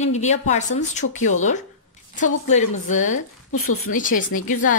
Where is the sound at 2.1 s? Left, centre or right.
Centre.